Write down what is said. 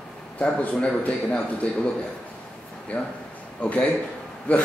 Tablets were never taken out to take a look at. Yeah? Okay?